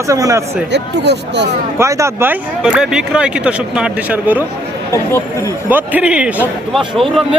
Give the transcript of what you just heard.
আছে মনে হচ্ছে। একটু গোস্ত আছে। কয় দাঁত ভাই? করবে বিক্রয় কি তো শুকনো হাড্ডিসার গরু? 32। তোমার সৌর।